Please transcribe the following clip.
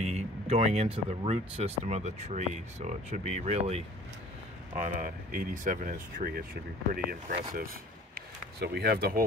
Going into the root system of the tree, so it should be really on a 87-inch tree. It should be pretty impressive. So we have the whole